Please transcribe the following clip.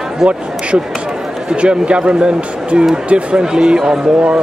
What should the German government do differently or more?